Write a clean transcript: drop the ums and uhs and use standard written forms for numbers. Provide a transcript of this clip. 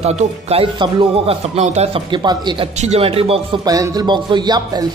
तो गाइस सब लोगों का सपना होता है सबके पास एक अच्छी ज्योमेट्री बॉक्स हो, पेंसिल बॉक्स हो या पेंसिल।